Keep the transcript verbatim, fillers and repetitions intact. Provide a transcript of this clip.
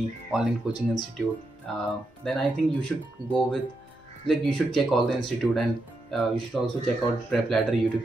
Online coaching Institute, uh, then I think you should go with, like, you should check all the Institute, and uh, you should also check out PrepLadder YouTube.